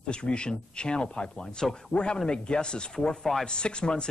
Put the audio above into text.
Distribution channel pipeline. So we're having to make guesses 4, 5, 6 months.